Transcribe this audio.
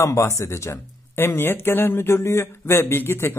Bahsedeceğim. Emniyet Genel Müdürlüğü ve Bilgi Teknolojisi.